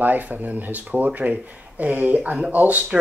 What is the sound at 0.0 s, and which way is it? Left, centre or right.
Speech, right.